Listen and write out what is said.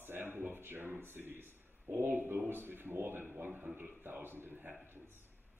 Sample of German cities, all those with more than 100,000 inhabitants.